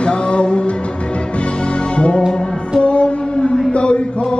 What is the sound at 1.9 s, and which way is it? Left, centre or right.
Music, left.